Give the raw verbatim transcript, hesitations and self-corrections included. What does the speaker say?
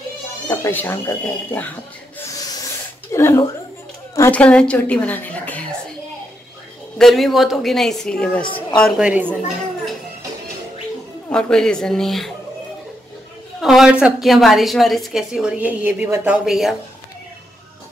तो परेशान करके रखते हैं हाथ। जलन हो रहा है। आजकल मैं चोटी बनाने लगे हैं ऐसे, गर्मी बहुत होगी ना इसलिए बस, और कोई रीज़न नहीं है, और कोई रीज़न नहीं है। और सबके यहाँ बारिश वारिश कैसी हो रही है ये भी बताओ भैया।